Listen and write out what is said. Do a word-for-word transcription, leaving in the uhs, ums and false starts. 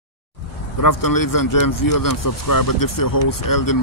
Good afternoon, ladies and gents, viewers and subscribers. This is your host, Eldin.